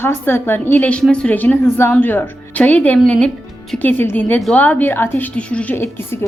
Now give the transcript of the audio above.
Hastalıkların iyileşme sürecini hızlandırıyor. Çayı demlenip tüketildiğinde doğal bir ateş düşürücü etkisi.